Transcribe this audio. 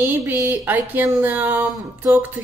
Maybe I can talk to